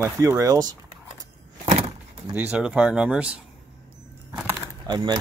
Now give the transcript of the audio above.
My fuel rails. These are the part numbers. I mentioned.